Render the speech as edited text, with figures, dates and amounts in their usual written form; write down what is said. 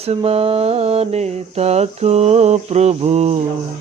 আসমানে তাকো প্রভু।